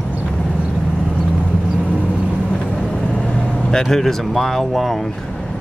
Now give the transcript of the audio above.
That hood is a mile long.